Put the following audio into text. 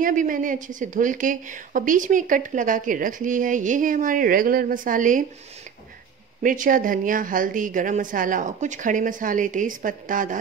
भी मैंने अच्छे से धुल के और बीच में एक कट लगा के रख ली है। ये है हमारे रेगुलर मसाले, मिर्चा, धनिया, हल्दी, गरम मसाला और कुछ खड़े मसाले, तेज़ पत्ता,